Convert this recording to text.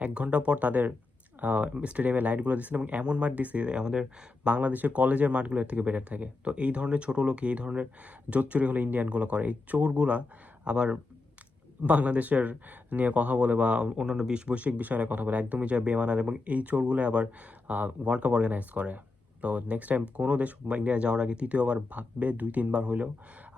1 ঘন্টা পর তাদের স্টেডিয়ামে লাইটগুলো দিচ্ছেন এবং এমন মাঠ দিছে, আমাদের বাংলাদেশের কলেজের মাঠগুলো এর থেকে বেটার থাকে। তো এই ধরনের ছোটো লোক, এই ধরনের জোচ্চুরি হলে ইন্ডিয়ানগুলো করে। এই চোরগুলা আবার বাংলাদেশের নিয়ে কথা বলে বা অন্যান্য বৈশ্বিক বিষয় নিয়ে কথা বলে, একদমই যা বেমানান। এবং এই চোরগুলো আবার world cup organise করে। তো নেক্সট টাইম কোনো দেশ বা ইন্ডিয়া যাওয়ার আগে তৃতীয়বার ভাববে, 2-3 বার হলেও।